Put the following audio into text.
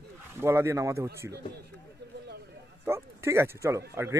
গলা দিয়ে নামাতে হচ্ছিল। তো ঠিক আছে, চলো। আর।